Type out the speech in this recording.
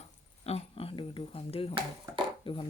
เอาเอาดูดูความดื้อของมันดูความ